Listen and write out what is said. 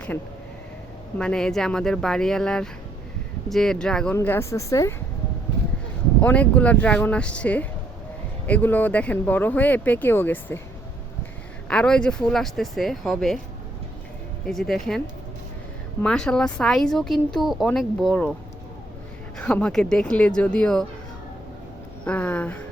দেখেন, মানে এই যে আমাদের বাড়িওয়ালার যে ড্রাগন গাছ আছে, অনেকগুলা ড্রাগন আসছে। এগুলো দেখেন বড় হয়ে পেকেও গেছে। আরও এই যে ফুল আসতেছে হবে। এই যে দেখেন মাশাআল্লাহ, সাইজও কিন্তু অনেক বড়। আমাকে দেখলে যদিও।